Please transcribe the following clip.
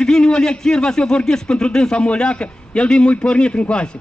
Vine Oleg Chirva să vorbește pentru dânsul moleacă, el de mult pornit încoace.